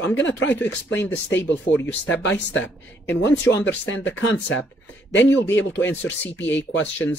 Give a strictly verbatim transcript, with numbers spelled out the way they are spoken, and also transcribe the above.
I'm gonna try to explain this table for you step by step. And once you understand the concept, then you'll be able to answer C P A questions.